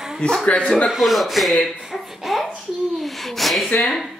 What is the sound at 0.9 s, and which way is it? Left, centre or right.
Speech, centre.